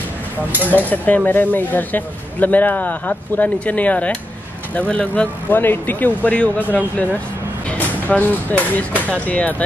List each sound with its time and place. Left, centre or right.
0.7 s speech: left